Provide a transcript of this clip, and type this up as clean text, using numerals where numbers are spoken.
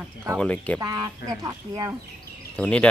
เขาก็เลยเก็บ ตากได้พักเดียว ตรงนี้